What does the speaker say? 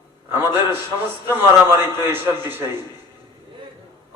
আমাদের সমস্ত মারামারি তো এইসব বিষয়ে।